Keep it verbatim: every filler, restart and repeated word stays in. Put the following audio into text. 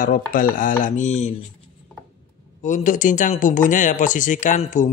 Robbal alamin. Untuk cincang bumbunya ya, posisikan bumbu.